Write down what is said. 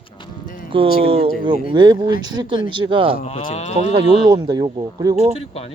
네. 그 지금 현재 여기? 외부인 출입 금지가 아, 그렇죠. 거기가 요로 옵니다. 요거. 그리고 출입구.